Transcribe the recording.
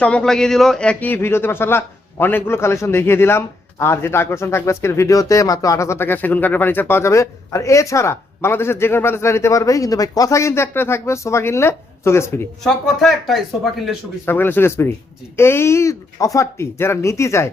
চমক লাগিয়ে দিল একই ভিডিওতে মাশাআল্লাহ অনেকগুলো কালেকশন দেখিয়ে দিলাম। আর যেটা আকর্ষণ থাকবে আজকের ভিডিওতে, মাত্র 8,000 টাকা সেগুন কাঠের ফার্নিচার পাওয়া যাবে। আর এছাড়া বাংলাদেশের যে কোনো প্রান্তে নিতে পারবে, কিন্তু ভাই কথা কিন্তু একটাই থাকবে, সোফা কিনলে শোকেস ফ্রি। সব কথা একটাই, সোফা কিনলে শোকেস। সোফা কিনলে শোকেস ফ্রি। এই অফারটি যারা নিতে চায়।